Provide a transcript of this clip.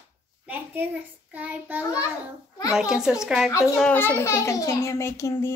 Like and subscribe below. Like and subscribe below so we can continue making these.